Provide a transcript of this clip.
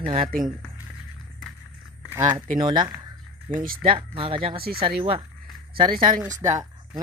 Ng ating tinola. Yung isda, mga kadyang, kasi sariwa. Sari-saring isda.